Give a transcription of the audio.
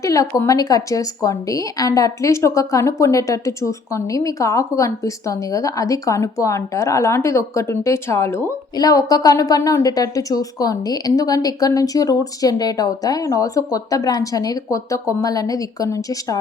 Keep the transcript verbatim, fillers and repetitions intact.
ఇలా కొమ్మని కట్ చేసుకోండి. And at least ఒక కనుపు ఉండేటట్టు చూసుకోండి. మీకు ఆకు కనిపిస్తుంది కదా, అది కనుపు అంటారు. అలాంటిది ఒక్కటి ఉంటే చాలు. ఇలా ఒక్క కనుపన్నా ఉండేటట్టు చూసుకోండి, ఎందుకంటే ఇక్కడ నుంచి రూట్స్ జనరేట్ అవుతాయి. అండ్ ఆల్సో కొత్త బ్రాంచ్ అనేది, కొత్త కొమ్మలు అనేది ఇక్కడ నుంచి స్టార్ట్.